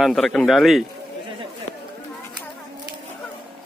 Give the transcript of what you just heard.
Terkendali.